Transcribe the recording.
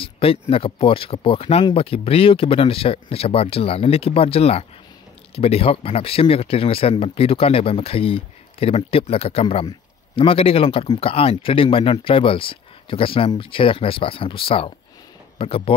peit na ka por sha ka por khnang ba ki briew kiba don na shabar jylla lane ki bar jylla kiba dei hok ban hap shim ïa ka trading license ban plie dukan ïa ba khaïi, ki dei ban tip la ka kamram. Namar ka dei ka long katkum ka aiñ Trading by Non-Tribals jong ka snem 1954. Bad ka bor.